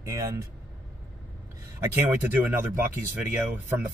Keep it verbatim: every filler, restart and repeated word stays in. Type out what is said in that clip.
And I can't wait to do another Buc-ee's video from the